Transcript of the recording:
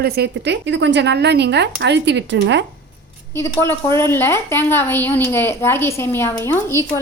சேர்த்துட்டு இது கொஞ்சம் நல்லா நீங்கள் அழுத்தி விட்டுருங்க. இது போல் குழலில் தேங்காவையும் நீங்கள் ராகி சேமியாவையும் ஈக்குவல்.